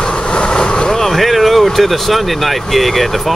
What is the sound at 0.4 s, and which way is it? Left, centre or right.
Vehicle, left.